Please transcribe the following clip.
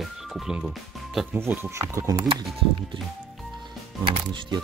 Куплен был. Так, ну вот, в общем, как он выглядит внутри. Значит, я